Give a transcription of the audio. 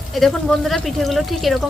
এই দেখুন বন্ধুরা, পিঠেগুলো ঠিক এরকম।